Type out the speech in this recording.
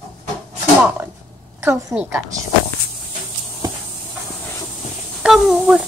Come on. Come with me, guys. Come with